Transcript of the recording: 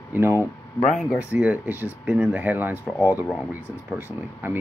You know, Ryan Garcia has just been in the headlines for all the wrong reasons, personally.